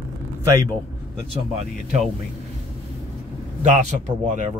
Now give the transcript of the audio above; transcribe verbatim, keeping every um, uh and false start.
Fable that somebody had told me, gossip or whatever.